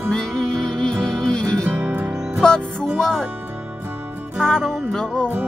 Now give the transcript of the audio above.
Me. But for what? I don't know.